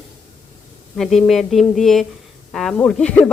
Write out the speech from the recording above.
ডিম দিয়ে মুরগির।